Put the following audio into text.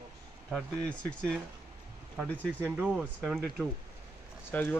36 into 72 size.